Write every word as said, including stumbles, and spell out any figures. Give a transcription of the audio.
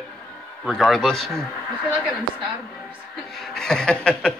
Regardless. I feel like I'm in Star Wars.